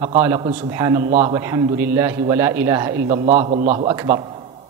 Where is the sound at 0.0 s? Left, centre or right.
Centre.